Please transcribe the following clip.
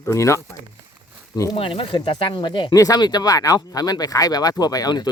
ตัวนี้เนาะ นี่ กูมื้อนี่มันขึ้นตาชั่งหมดเด้ นี่ซ้ำนี่จะบาทเอา ถ้ามันไปขายแบบว่าทั่วไปเอานี่ตัว